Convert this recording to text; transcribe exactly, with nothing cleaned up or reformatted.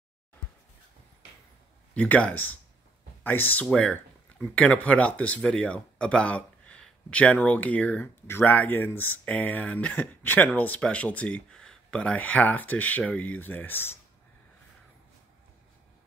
You guys, I swear I'm gonna put out this video about general gear, dragons, and general specialty, but I have to show you this.